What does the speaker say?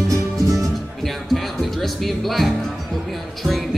Me downtown, they dressed me in black, put me on a train.